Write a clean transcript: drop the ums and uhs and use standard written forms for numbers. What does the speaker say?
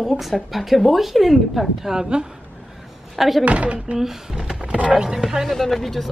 Rucksack packe, wo ich ihn hingepackt habe. Aber ich habe ihn gefunden. Ich möchte in keiner deiner Videos.